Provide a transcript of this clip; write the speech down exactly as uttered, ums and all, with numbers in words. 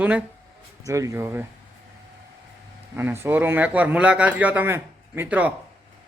ને જોઈ લો હવે. અને શોરૂમ એકવાર મુલાકાત લ્યો તમે મિત્રો.